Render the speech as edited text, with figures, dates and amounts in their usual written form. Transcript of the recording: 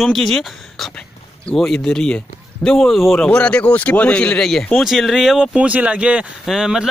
Zoom कीजिए, वो इधर ही है, देखो वो रहा, देखो उसकी पूंछ हिल रही है, पूंछ हिल रही है, वो पूंछ हिला के मतलब।